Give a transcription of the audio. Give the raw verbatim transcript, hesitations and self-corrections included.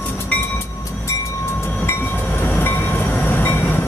(no speech)